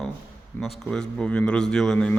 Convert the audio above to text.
У нас колись був він розділений.